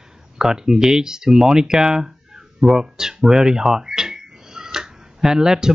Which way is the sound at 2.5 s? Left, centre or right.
Centre.